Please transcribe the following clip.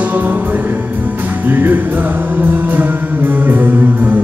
You get.